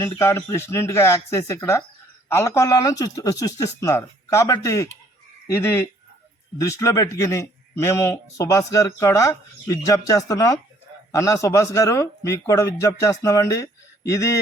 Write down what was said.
కాని ప్రెసిడెంట్గా యాక్ట్ చేసి ఇక్కడ అల్లకొల్లాలను సృష్టిస్తున్నారు. కాబట్టి ఇది దృష్టిలో పెట్టుకుని మేము సుభాష్ గారికి కూడా విజ్ఞప్తి చేస్తున్నాం. అన్న సుభాష్ గారు, మీకు కూడా విజ్ఞప్తి చేస్తున్నామండి. ఇది.